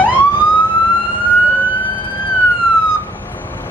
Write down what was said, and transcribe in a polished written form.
(no speech)